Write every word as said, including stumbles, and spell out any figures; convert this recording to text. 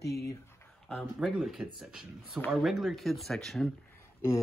The um, regular kids section. So our regular kids section is